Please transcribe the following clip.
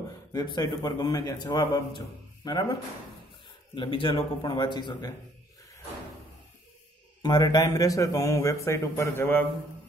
Website ઉપર ગમે ત્યાં જવાબ આપજો, બરાબર? એટલે બીજા લોકો પણ વાંચી શકે. મારે ટાઈમ રહેશે તો હું વેબસાઇટ ઉપર જવાબ.